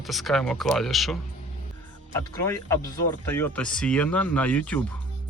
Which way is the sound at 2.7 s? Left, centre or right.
Centre.